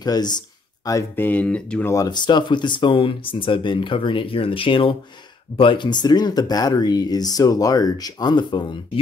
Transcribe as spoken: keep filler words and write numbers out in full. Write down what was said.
Because I've been doing a lot of stuff with this phone since I've been covering it here on the channel. But considering that the battery is so large on the phone,